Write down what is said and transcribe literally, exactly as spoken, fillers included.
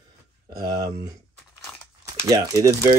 Um, yeah, it is very